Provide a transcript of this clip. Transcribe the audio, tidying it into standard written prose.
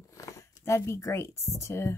That'd be great to